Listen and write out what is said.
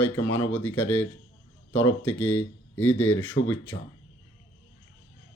সবাইকে মানবাধিকারের তরফ থেকে ঈদের শুভেচ্ছা।